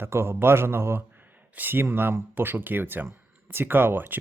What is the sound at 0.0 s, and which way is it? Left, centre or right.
Speech, right.